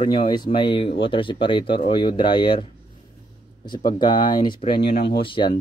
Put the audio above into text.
Nyo is may water separator o yung dryer. Kasi pagka in-spray nyo ng hose yan,